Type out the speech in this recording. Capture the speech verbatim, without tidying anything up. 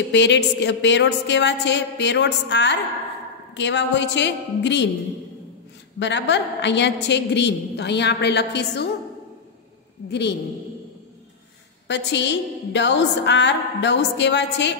પેરેટ્સ parrots કેવા છે? Parrots R કેવા હોય છે? ગ્રીન, બરાબર? અહીંયા છે ગ્રીન, તો અહીંયા આપણે લખીશું ગ્રીન. પછી ડવ્સ આર, ડવ્સ કેવા છે?